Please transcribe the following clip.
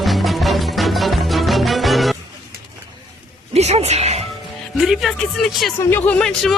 Без шансів. Ну, ребятки, це не чесно, в нього менше.